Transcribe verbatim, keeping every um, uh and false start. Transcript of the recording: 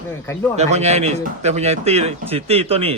เออขันล่วง แต่พ่อใหญ่นี่แต่พ่อใหญ่ตีสิตีตัวนี้